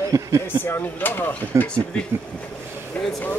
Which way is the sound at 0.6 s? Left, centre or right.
Left.